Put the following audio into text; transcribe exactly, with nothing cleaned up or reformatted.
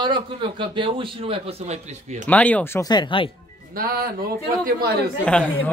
Norocul meu, că beu și nu mai pot să mai pleci cu el. Mario, șofer, hai! Na, nu poate Mario să.